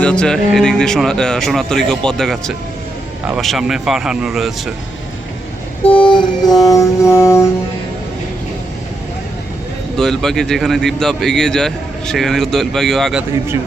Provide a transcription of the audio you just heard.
যাচ্ছে, এদিক দিয়ে সোনাতরীকেও পথ দেখাচ্ছে, আবার সামনে ফারহানও রয়েছে। দোয়েল পাখি যেখানে দীপদাপ এগিয়ে যায় সেখানে দোয়েল পাখিও আগাতে হিমশিম।